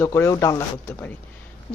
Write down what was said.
করেও ডালনা করতে পারি।